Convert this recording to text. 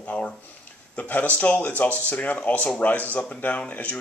Power. The pedestal it's also sitting on also rises up and down as you